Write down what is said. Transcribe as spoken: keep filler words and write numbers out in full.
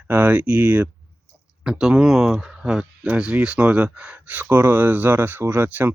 Е, І тому, е, звісно, скоро зараз вже цим.